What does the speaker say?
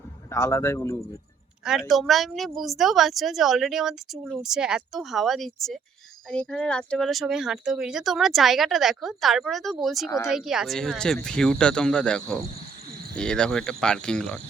একটা আলাদাই অনুভূতি। আর তোমরা এমনি বুঝতেও পারছো যে অলরেডি আমাদের চুল উঠছে, এত হাওয়া দিচ্ছে। আর এখানে রাত্রেবেলা সবাই হাঁটতেও বেরিয়েছে। তোমরা জায়গাটা দেখো, তারপরে তো বলছি কোথায় কি আছে না এই হচ্ছে আছে। ভিউটা তোমরা দেখো। এ দেখো, এটা পার্কিং লট।